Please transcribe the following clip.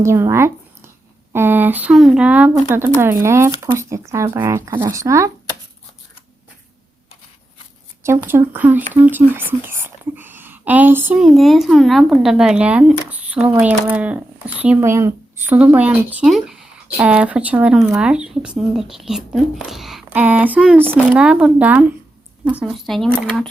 Var. Sonra burada da böyle post-itler var arkadaşlar. Çabuk çabuk konuştuğum için nefesim kesildi. Şimdi sonra burada böyle sulu boyaları, sulu boyam için fırçalarım var. Hepsini de kirlettim. Sonrasında burada nasıl göstereyim? Bunlar.